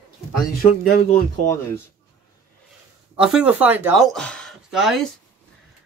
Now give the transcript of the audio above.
And you shouldn't never go in corners. I think we'll find out, guys.